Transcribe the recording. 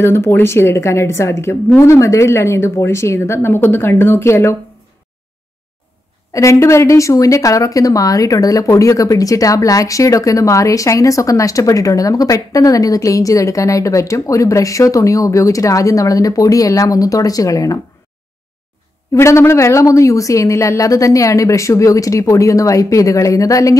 ഇതൊന്ന് പോളിഷ് ചെയ്തെടുക്കാനായിട്ട് സാധിക്കും. മൂന്ന് മെത്തേഡിലാണ് ഞാൻ ഇത് പോളിഷ് ചെയ്യുന്നത്. നമുക്കൊന്ന് കണ്ടു നോക്കിയാലോ. രണ്ടുപേരുടെയും ഷൂവിന്റെ കളറൊക്കെ ഒന്ന് മാറിയിട്ടുണ്ട്. അതിലെ പൊടിയൊക്കെ പിടിച്ചിട്ട് ആ ബ്ലാക്ക് ഷെയ്ഡൊക്കെ ഒന്ന് മാറി ഷൈനസ് ഒക്കെ നഷ്ടപ്പെട്ടിട്ടുണ്ട്. നമുക്ക് പെട്ടെന്ന് തന്നെ ഇത് ക്ലീൻ ചെയ്തെടുക്കാനായിട്ട് പറ്റും. ഒരു ബ്രഷോ തുണിയോ ഉപയോഗിച്ചിട്ട് ആദ്യം നമ്മളതിന്റെ പൊടിയെല്ലാം ഒന്ന് തുടച്ച് കളയണം. ഇവിടെ നമ്മൾ വെള്ളമൊന്നും യൂസ് ചെയ്യുന്നില്ല, അല്ലാതെ തന്നെയാണ് ഈ ബ്രഷ് ഉപയോഗിച്ചിട്ട് ഈ പൊടിയൊന്ന് വൈപ്പ് ചെയ്ത് കളയുന്നത്. അല്ലെങ്കിൽ